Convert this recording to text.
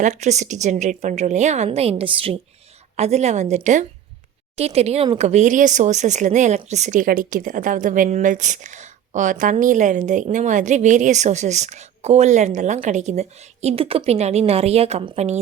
Electricity generate பண்ணுறோம் இல்லையா, அந்த இண்டஸ்ட்ரி. அதில் வந்துட்டு தெரியும் நமக்கு வேரியஸ் சோர்சஸ்லேருந்து எலக்ட்ரிசிட்டி கிடைக்கிது. அதாவது விண்மில்ஸ், தண்ணியிலேருந்து, இந்த மாதிரி வேரியஸ் சோர்சஸ், கோல்ல இருந்தெல்லாம் கிடைக்கிது. இதுக்கு பின்னாடி நிறையா கம்பெனிஸ்.